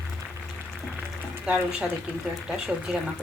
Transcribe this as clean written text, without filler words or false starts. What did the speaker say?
দারুণ স্বাদের কিন্তু একটা সবজি রান্না।